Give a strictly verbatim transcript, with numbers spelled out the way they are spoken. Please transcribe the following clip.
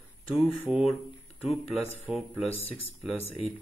two four two plus four plus six plus eight.